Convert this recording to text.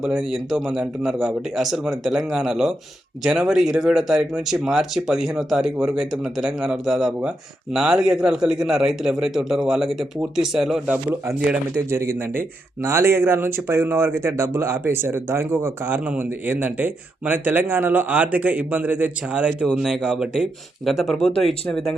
అనేది ఎంతోమంది అంటున్నారు. కాబట్టి అసలు మన తెలంగాణలో జనవరి 27వ తారీఖు నుంచి మార్చి 15వ తారీఖు వరకు అయితే మన తెలంగాణలో దాదాపుగా 4 ఎకరాలు కలిగిన రైతులు ఎవరైతే ఉంటారో వాళ్ళకైతే పూర్తి స్థాయిలో డబ్బులు అందించడం అయితే జరిగిందండి. 4 ఎకరాల నుంచి పై ఉన్న వారికి అయితే డబ్బులు ఆపేశారు. దానికి ఒక కారణం ఉంది. ఏంటంటే మన తెలంగాణలో ఆర్థిక ఇబ్బందులు అయితే చాలా అయితే ఉన్నాయి. కాబట్టి గత ప్రభుత్వం ఇచ్చిన విధంగా.